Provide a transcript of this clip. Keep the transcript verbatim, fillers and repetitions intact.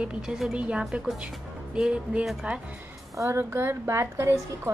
पीछे से भी यहाँ पे कुछ दे दे रखा है। और अगर बात करें इसकी।